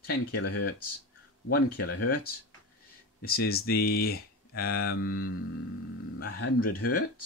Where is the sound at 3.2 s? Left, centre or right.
Left.